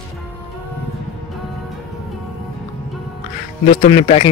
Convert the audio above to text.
दोस्तों हमने पैकिंग।